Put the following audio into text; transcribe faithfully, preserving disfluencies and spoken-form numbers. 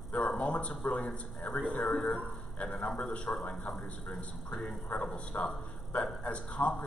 There are moments of brilliance in every carrier, and a number of the short line companies are doing some pretty incredible stuff. But as comprehensive